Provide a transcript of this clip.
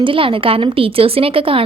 ാണ്. കാരണം ടീച്ചേഴ്സിനെയൊക്കെ കാണാൻ.